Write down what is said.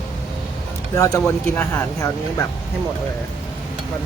เดี๋ยวเราจะวนกินอาหารแถวนี้แบบให้หมดเลย